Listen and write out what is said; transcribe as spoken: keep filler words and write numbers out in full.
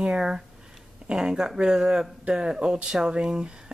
Here and got rid of the, the old shelving.